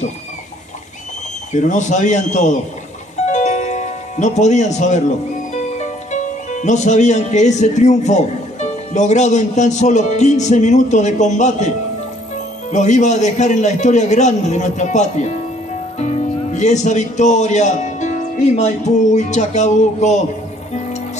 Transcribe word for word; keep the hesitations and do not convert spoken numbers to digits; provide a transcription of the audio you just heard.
Pero no sabían todo. No podían saberlo. No sabían que ese triunfo, logrado en tan solo quince minutos de combate, los iba a dejar en la historia grande de nuestra patria. Y esa victoria, y Maipú, y Chacabuco,